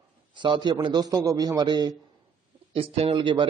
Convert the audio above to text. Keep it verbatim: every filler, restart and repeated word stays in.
साथ ही अपने दोस्तों को भी हमारे इस चैनल के बारे।